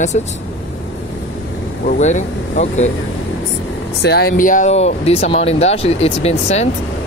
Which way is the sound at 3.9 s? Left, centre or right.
Left.